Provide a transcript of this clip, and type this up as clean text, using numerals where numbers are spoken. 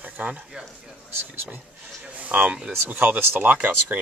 Back on. Excuse me. We call this the lockout screen.